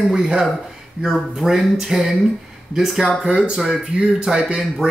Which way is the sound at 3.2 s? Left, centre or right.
Centre.